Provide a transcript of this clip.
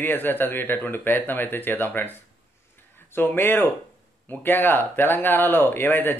సీరియస్గా చదివేటటువంటి ప్రయత్నం అయితే చేద్దాం ఫ్రెండ్స్. సో మీరు ముఖ్యంగా తెలంగాణలో ఏవైతే